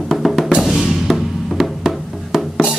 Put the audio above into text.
(no speech)